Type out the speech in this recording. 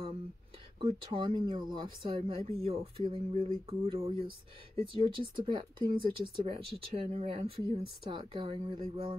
good time in your life. So maybe you're feeling really good, or you're just about, things are just about to turn around for you and start going really well.